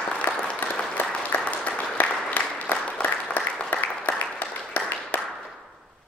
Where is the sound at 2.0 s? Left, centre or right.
Left.